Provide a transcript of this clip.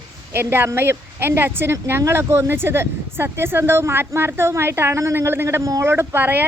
എന്റെ അമ്മയും എന്റെ അച്ഛനും ഞങ്ങളൊക്കെ ഒന്നിച്ചത് സത്യസന്ധവും ആത്മാർത്ഥവുമായിട്ടാണെന്ന് നിങ്ങൾ നിങ്ങളുടെ മോളോട് പറയാൻ.